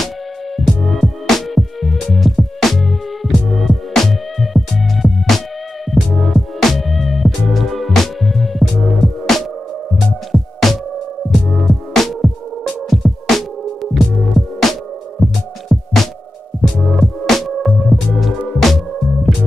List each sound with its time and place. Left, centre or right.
0.6 s music: centre